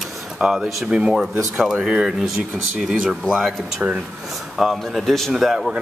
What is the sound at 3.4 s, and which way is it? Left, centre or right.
Speech, centre.